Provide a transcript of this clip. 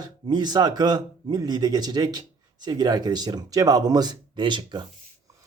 Misak-ı Milli'de geçecek sevgili arkadaşlarım. Cevabımız D şıkkı.